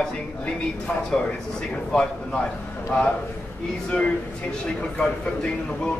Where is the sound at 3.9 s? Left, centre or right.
Centre.